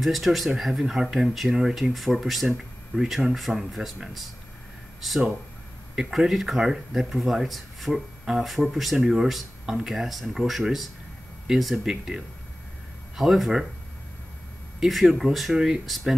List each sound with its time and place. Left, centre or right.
0.0 s speech: centre
14.8 s speech: centre